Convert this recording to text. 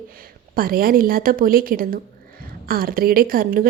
പറയാനില്ലാത്ത പോലെ കിടന്നു. ആർദ്രയുടെ കണ്ണുകൾ.